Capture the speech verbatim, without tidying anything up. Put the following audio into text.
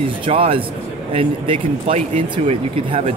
These jaws, and they can bite into it. You could have a